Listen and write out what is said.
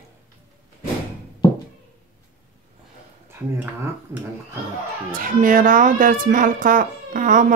تحميره، معلقه. تحميره دارت معلقه عامرة.